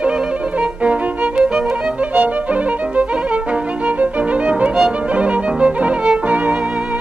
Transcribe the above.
(no speech)